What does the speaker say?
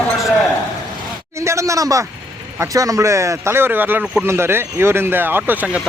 இந்த இடம் தானாம்பா. ஆக்சுவலாக நம்மள தலைவர் வரலன்னு கூட்டின்னு வந்தார். இவர் இந்த ஆட்டோ சங்க.